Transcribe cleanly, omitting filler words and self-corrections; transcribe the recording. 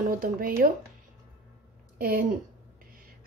Noo dambeeyo.